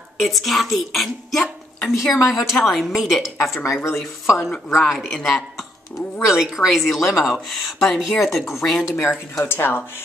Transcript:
It's Kathy, and yep, I'm here in my hotel. I made it after my really fun ride in that really crazy limo. But I'm here at the Grand American Hotel.